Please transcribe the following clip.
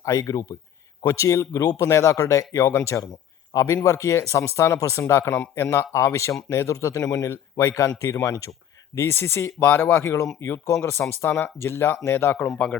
I group. കൊച്ചിയിൽ group നേതാക്കളുടെ യോഗം ചേർന്നു. അബിൻ വർക്കിയെ സംസ്ഥാന പ്രസിഡന്റാക്കണം എന്ന ആവശ്യം നേതൃത്വത്തിന് മുന്നിൽ വയ്ക്കാൻ തീരുമാനിച്ചു. DCC ഭാരവാഹികളും യൂത്ത് കോൺഗ്രസ് സംസ്ഥാന, ജില്ലാ നേതാക്കളും പങ്കെടുത്തു.